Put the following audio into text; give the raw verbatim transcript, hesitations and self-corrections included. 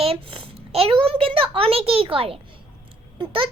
এরকম কিন্তু অনেকেই করে। তো।